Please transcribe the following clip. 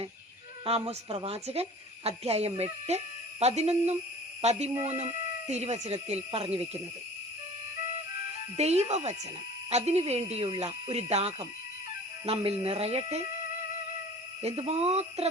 Amos പ്രവാചകൻ അധ്യായം 8 11-ഉം 13-ഉം തിരുവചനത്തിൽ പറഞ്ഞു വെക്കുന്നത്. ദൈവവചനം, അതിനു വേണ്ടിയുള്ള ഒരു ദാഹം നമ്മിൽ നിറയട്ടെ. എന്തുമാത്രം.